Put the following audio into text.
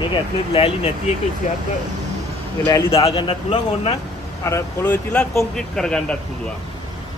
මේක ඇතුලේ ලෑලි නැති එක 27 ලෑලි දාගන්නත් පුළුවන්, ඕන අර පොළොවේ තියලා කොන්ක්‍රීට් කරගන්නත් පුළුවන්.